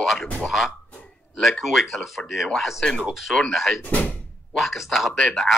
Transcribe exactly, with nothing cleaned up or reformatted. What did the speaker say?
Arrinku ahaa, laakiin way kala fadhiyeen. Waxasaynu ogsoonnahay wax kasta hadday dhacaan.